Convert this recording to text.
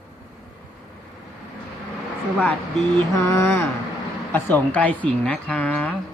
สวัสดีค่ะ ประสงค์ไกลสิงห์นะคะ